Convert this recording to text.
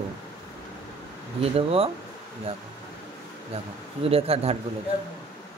দিয়ে দেবো। দেখো দেখো, শুধু রেখার ধারগুলো।